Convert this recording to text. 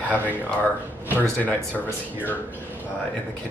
Having our Thursday night service here in the kitchen.